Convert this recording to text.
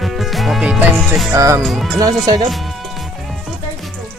Okay, time check. Ano sa second? 2:32.